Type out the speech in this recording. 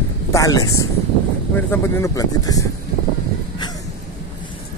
Tales. Mira, están poniendo plantitas.